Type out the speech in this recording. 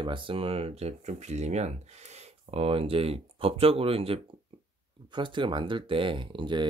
말씀을 이제 좀 빌리면, 이제 법적으로 이제 플라스틱을 만들 때 이제